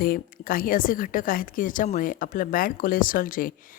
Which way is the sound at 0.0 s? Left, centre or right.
Left.